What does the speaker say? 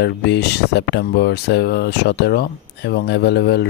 20 September 17 এবং available.